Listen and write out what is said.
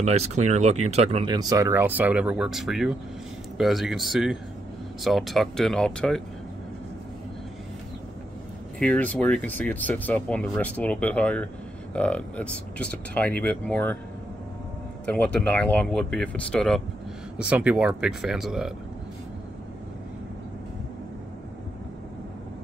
A nice cleaner look. You can tuck it on the inside or outside, whatever works for you. But as you can see, it's all tucked in, all tight. Here's where you can see it sits up on the wrist a little bit higher. It's just a tiny bit more than what the nylon would be if it stood up. Some people aren't big fans of that.